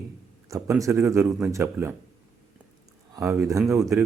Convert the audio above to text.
తప్పనిసరిగా జరుగుతుందని చెప్పలేం. ఆ విధంగా ఉద్రేక.